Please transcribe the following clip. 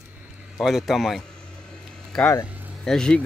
Olha o tamanho. Cara, é gigante.